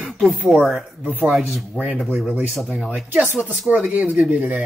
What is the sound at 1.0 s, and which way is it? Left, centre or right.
Speech, right.